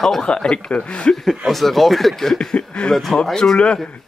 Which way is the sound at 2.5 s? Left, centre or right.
Left.